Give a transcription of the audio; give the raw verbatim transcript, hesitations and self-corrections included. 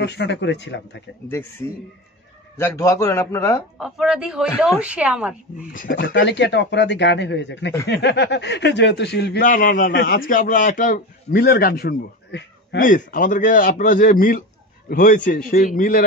প্রশ্নটা করেছিলাম তাকে। দেখছি, যাক দোয়া করেন আপনারা। অপরাধী হইলেও সে আমার। আচ্ছা, তাহলে কি একটা অপরাধী গানে হয়ে যাক নাকি, যেহেতু শিল্পী? না না না না, আজকে আমরা একটা মিলের গান শুনবো। প্লিজ আমাদেরকে আপনারা যে মিল হয়েছে সেই মিলের।